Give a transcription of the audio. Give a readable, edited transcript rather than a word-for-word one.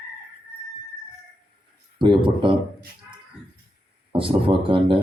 പ്രിയപ്പെട്ട അഷ്റഫാക്കാന്റെ.